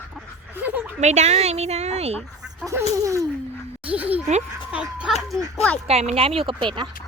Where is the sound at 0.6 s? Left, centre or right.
Right.